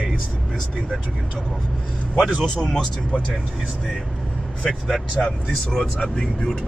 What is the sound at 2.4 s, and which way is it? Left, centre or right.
Speech, centre.